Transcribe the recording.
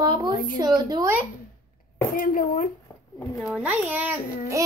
Bubbles, so do it. Can I blow one? No, not yet.